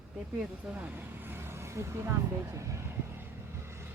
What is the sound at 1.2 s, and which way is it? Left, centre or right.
Vehicle, right.